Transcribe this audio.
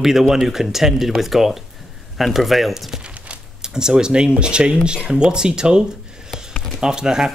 Be the one who contended with God and prevailed. And so his name was changed. And what's he told after that happened?